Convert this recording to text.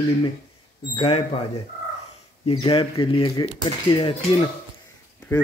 में गैप आ जाए, ये गैप के लिए कच्ची रहती है ना, फिर।